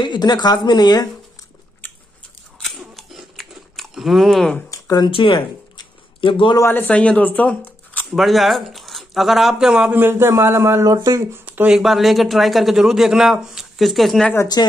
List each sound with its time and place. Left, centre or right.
0.0 s speech: left
2.6 s biting: centre
4.6 s a sound: left
5.0 s speech: left
6.6 s speech: left
8.1 s speech: centre
9.9 s speech: right
11.3 s a sound: right
11.6 s a man's voice: centre
14.6 s speech: left